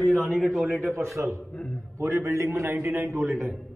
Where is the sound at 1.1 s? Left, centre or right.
Right.